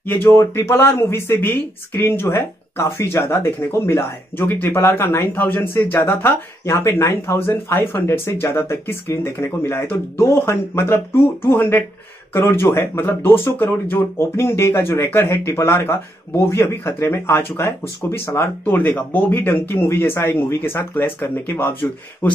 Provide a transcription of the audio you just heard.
ये जो RRR movie से भी स्क्रीन जो है काफी ज्यादा देखने को मिला है, जो कि RRR का 9000 से ज्यादा था, यहाँ पे 9500 से ज्यादा तक की स्क्रीन देखने को मिला है। तो 200 करोड़ जो है, मतलब 200 करोड़ जो ओपनिंग डे का जो रिकॉर्ड है RRR का, वो भी अभी खतरे में आ चुका है, उसको भी सलार तोड़ देगा, वो भी डंकी मूवी जैसा एक मूवी के साथ क्लैश करने के बावजूद।